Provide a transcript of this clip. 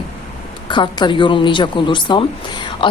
Kartları yorumlayacak olursam.